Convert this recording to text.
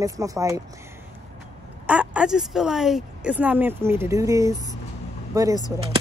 Missed my flight. I just feel like it's not meant for me to do this, but it's whatever.